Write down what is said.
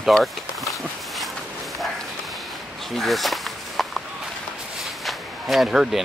Dark. She just had her dinner.